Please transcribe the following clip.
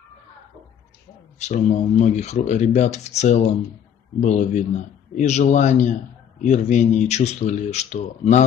Все равно у многих ребят в целом было видно и желание, и рвение, и чувствовали, что надо.